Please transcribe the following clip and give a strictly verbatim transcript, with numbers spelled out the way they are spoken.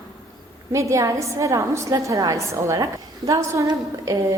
medialis ve ramus lateralis olarak. Daha sonra e,